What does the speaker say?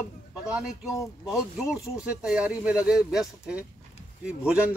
पता नहीं क्यों बहुत जोर शोर से तैयारी में लगे व्यस्त थे कि भोजन।